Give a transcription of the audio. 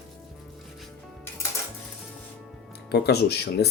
Покажу, що не.